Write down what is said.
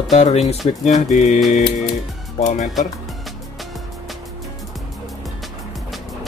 Ring speednya di voltmeter.